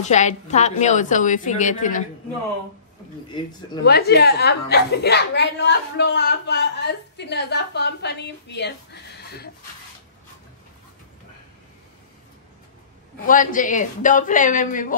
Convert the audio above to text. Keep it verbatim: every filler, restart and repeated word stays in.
Try to tap me out so we forget, you know. No. It's, What you um, right now I blow off a, a spinners a fun funny face. One J, don't play with me.